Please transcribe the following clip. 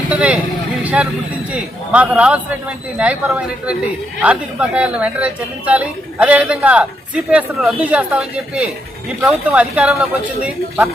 వెంటనే ఈ విషయాన్ని గుర్తించి మాకు రావాల్సినటువంటి న్యాయపరమైనటువంటి ఆర్థిక బకాయిలను వెంటనే చెల్లించాలి. అదేవిధంగా సిపిఎస్ రద్దు చేస్తామని చెప్పి ఈ ప్రభుత్వం అధికారంలోకి వచ్చింది.